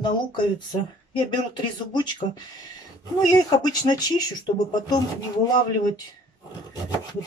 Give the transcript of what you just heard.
Луковица. Я беру 3 зубочка. Ну, я их обычно чищу, чтобы потом не вылавливать вот.